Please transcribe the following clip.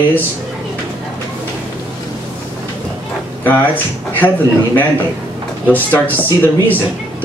Is God's heavenly mandate. You'll start to see the reason.